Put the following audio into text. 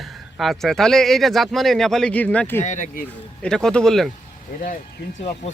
আচ্ছা, তাহলে এইটা জাত মানে নেপালি গির নাকি? হ্যাঁ, এটা গির গরু। এটা কত বললেন? এটা কিনছি বা।